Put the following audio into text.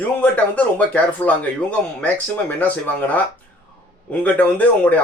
இவங்ககிட்ட வந்து ரொம்ப கேர்ஃபுல்லாங்க. இவங்க மேக்சிமம் என்ன செய்வாங்கன்னா, உங்கள்கிட்ட வந்து உங்களுடைய